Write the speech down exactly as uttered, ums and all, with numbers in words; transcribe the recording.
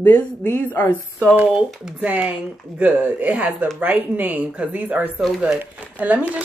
This, these are so dang good. It has the right name because these are so good. And let me just